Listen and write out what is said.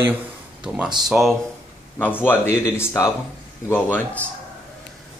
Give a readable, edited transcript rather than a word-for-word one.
Tomar sol. Na voadeira eles estavam, igual antes.